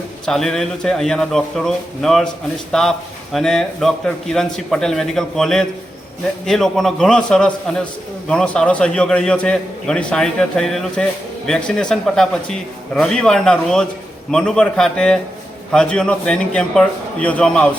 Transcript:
ચાલી રહેલું છે. અહીંયાના ડૉક્ટરો, નર્સ અને સ્ટાફ અને doctor Kiransinh Patel medical college ને એ લોકોનો ઘણો સરસ અને ઘણો સારો સહયોગ રહ્યો છે. ઘણી સારી રીતે થઈ રહેલું છે. વેક્સિનેશન પતા પછી રવિવારના રોજ મનુબર ખાતે હાજીઓનો ટ્રેનિંગ કેમ્પ પર યોજવામાં આવશે.